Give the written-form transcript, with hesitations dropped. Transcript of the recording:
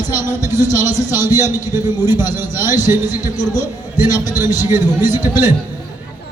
আচ্ছা, আমার হাতে কিছু চাল আছে, চাল দিয়ে আমি কিভাবে মুড়ি ভাজা যায় সেই মিউজিকটা করবো, দেন আপনাদের আমি শিখিয়ে দেবো। মিউজিকটা পেলে।